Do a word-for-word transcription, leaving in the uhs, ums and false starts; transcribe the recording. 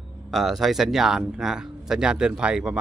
ใช้สัญญาณนะสัญญาณเตือนภัยประมาณ